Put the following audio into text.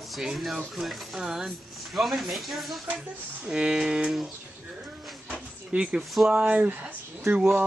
Say no clip on. You want me to make yours look like this? And you can fly through walls.